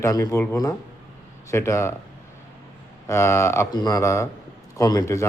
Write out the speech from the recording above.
আমি বলবো না, সেটা আপনারা কমেন্টে।